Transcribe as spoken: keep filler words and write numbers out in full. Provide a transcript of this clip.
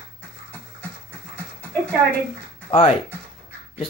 It started. Alright. Just